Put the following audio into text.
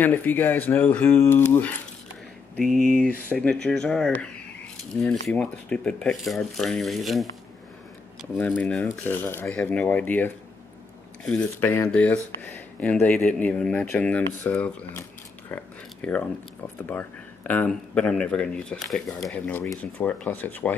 And if you guys know who these signatures are, and if you want the stupid pickguard for any reason, let me know, because I have no idea who this band is, and they didn't even mention themselves. Oh, crap, here on off the bar. But I'm never going to use this pickguard. I have no reason for it. Plus, it's white.